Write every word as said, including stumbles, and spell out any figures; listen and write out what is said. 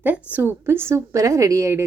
Soup சூப்பராக ready ஆகிடுச்சு.